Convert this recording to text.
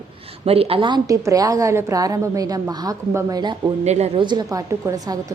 మరి అలాంటి ప్రయాగలో ప్రారంభమైన మహాకుంభమేళ ఓ నెల రోజుల పాటు కొనసాగుతుంది.